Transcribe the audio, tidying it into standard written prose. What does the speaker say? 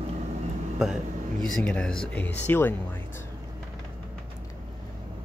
But I'm using it as a ceiling light.